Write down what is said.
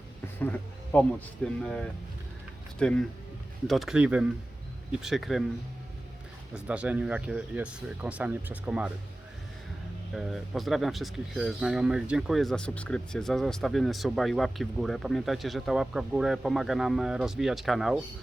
Pomóc w tym dotkliwym i przykrym zdarzeniu, jakie jest kąsanie przez komary. Pozdrawiam wszystkich znajomych, dziękuję za subskrypcję, za zostawienie suba i łapki w górę. Pamiętajcie, że ta łapka w górę pomaga nam rozwijać kanał.